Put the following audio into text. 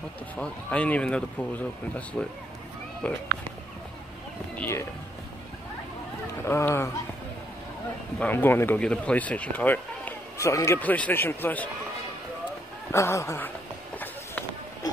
What the fuck? I didn't even know the pool was open. That's lit. But yeah. But I'm going to go get a PlayStation card so I can get PlayStation Plus.